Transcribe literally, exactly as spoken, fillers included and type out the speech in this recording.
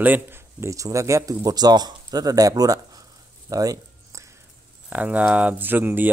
Lên để chúng ta ghép từ bột giò, rất là đẹp luôn ạ. Đấy. Hàng uh, rừng thì.